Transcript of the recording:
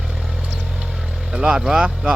จะรอดวะรอบ